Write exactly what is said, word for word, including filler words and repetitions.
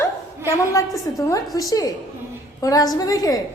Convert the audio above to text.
কেমন লাগতেছে তোমার? খুশি ওরা আসবে দেখে?